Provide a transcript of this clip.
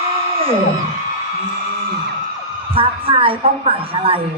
นี่ทักทายต้องหมายอะไร